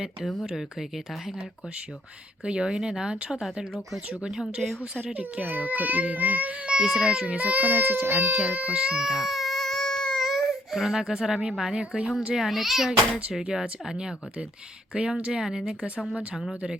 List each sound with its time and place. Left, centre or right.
0.5 s speech: centre
2.4 s speech: centre
5.1 s a child's voice: right; by 7.3 s centre
7.3 s a child's voice: right
8.4 s baby cry: right; by 10.2 s centre
10.2 s speech: centre
12.3 s a child's voice: centre